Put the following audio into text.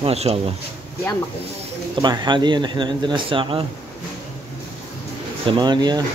ما شاء الله. طبعا حاليا إحنا عندنا الساعة 8.